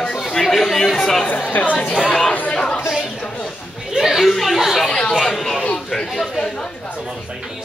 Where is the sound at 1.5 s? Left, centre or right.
Left.